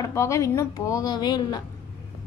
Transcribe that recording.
போக இன்னும் போகவே இல்லை.